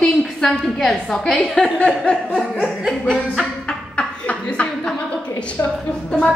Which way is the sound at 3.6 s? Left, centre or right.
Left.